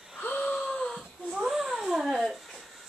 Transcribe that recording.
Look!